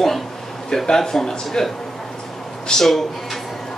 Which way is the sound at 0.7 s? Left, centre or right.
Centre.